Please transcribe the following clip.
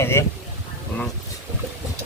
Sih. Memang.